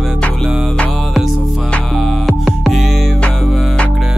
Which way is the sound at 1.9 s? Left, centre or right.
Centre.